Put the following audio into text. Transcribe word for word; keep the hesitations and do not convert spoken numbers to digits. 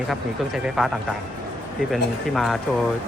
ครับมีเครื่องใช้ไฟฟ้าต่างๆ ที่เป็นที่มาโชว์